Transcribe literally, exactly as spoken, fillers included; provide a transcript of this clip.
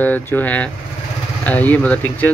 जो हैं ये मदर टिंचर।